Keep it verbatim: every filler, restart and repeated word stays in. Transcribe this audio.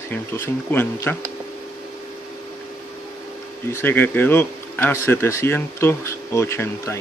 ciento cincuenta. Dice que quedó a setecientos ochenta.